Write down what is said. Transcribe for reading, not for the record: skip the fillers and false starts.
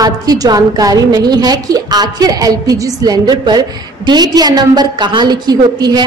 बात की जानकारी नहीं है कि आखिर एलपीजी सिलेंडर पर डेट या नंबर कहां लिखी होती है।